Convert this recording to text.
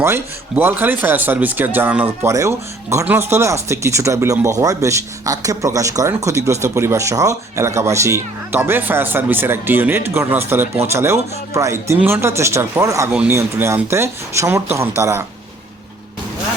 সময় বোয়ালখালী ফায়ার সার্ভিসকে জানানোর পরেও ঘটনাস্থলে আসতে কিছুটা বিলম্ব হওয়ায় বেশ আক্ষেপ প্রকাশ করেন ক্ষতিগ্রস্ত পরিবার সহ এলাকাবাসী। তবে ফায়ার সার্ভিসের একটি ইউনিট ঘটনাস্থলে পৌঁছালেও প্রায় 3 ঘন্টা চেষ্টার পর আগুন নিয়ন্ত্রণে আনতে সমর্থ হন তারা।